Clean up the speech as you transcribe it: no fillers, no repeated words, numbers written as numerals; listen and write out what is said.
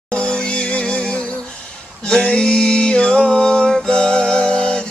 You lay your body.